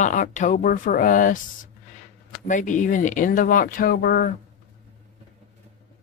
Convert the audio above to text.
October for us, maybe even the end of October.